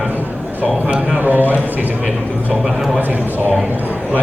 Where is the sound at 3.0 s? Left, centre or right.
Right.